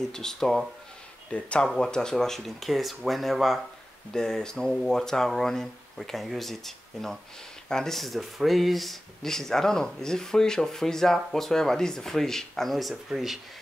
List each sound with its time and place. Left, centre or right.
0.0 s speech: centre
1.3 s speech: centre